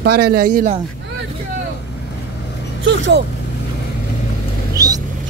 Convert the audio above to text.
Párele ahí la... ¡Chucho!